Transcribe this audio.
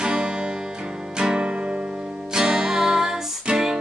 Just think.